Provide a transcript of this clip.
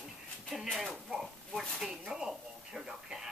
To know what would be normal to look at.